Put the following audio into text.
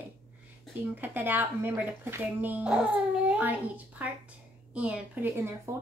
So you can cut that out. Remember to put their names on each part and put it in their folder.